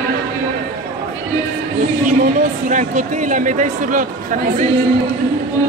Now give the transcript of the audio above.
Le kimono sur un côté et la médaille sur l'autre. T'as compris?